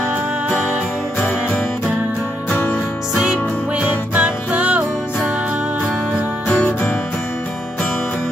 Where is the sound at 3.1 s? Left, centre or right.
Centre.